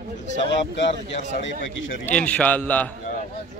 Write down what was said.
ثواب کار دی چې هر سړی پکې شریک. ان شاء الله.